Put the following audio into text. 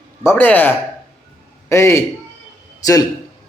बाबड्या, ए चल.